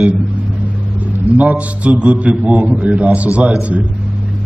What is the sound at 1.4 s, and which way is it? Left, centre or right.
A man's voice, right.